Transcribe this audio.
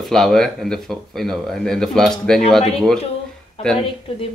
Flour in the you know in the flask. Then you add the gur. Then একটু দিব।